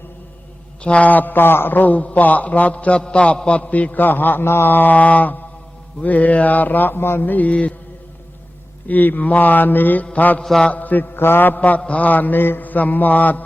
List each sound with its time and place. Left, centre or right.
0.8 s a man's voice: left
8.9 s a man's voice: left
10.4 s mantra: centre
10.7 s a man's voice: left